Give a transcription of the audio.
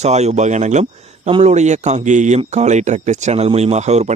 விவசாய உபகரணங்களும் நம்மளுடைய காங்கேயம் காலை டிராக்டர் சேனல் மூலியமாக விற்பனை.